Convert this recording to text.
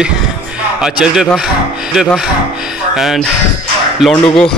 आज chest day था and लॉन्डो को।